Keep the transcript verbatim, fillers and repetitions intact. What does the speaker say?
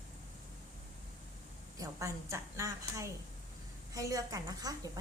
เดี๋ยวปันจะหน้าไพ่ ให้เลือกกันนะคะ เดี๋ยว